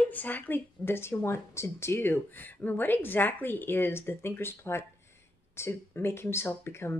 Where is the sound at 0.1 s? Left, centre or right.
Left.